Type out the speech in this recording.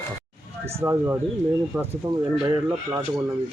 ఇస్రాజ్వాడి. మేము ప్రస్తుతం 87లో ప్లాట్ కొన్నాం.